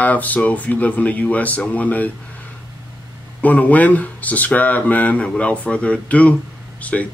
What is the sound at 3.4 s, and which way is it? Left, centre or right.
Speech, centre.